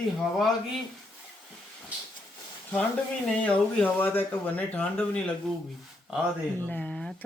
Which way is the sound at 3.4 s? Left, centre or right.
Centre.